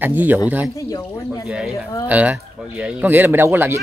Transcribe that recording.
Anh ví dụ thôi. Ví dụ. Bảo vệ. Có nghĩa là mình đâu có làm gì.